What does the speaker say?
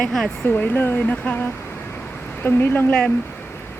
หาดสวยเลยนะคะ ตรงนี้โรงแรม